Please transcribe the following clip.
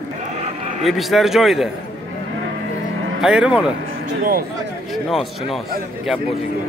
Yeb-ichlari joyida. Qayeri moli? Chinoz. Chinoz, Chinoz. Gap bo'lishi.